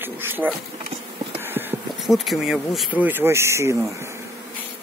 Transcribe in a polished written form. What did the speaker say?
Ушла. Фотки у меня будут строить вощину.